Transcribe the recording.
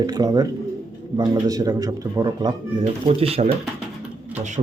ক্লাবের, বাংলাদেশের এখন সবচেয়ে বড় ক্লাব 2025 সালের। দর্শক।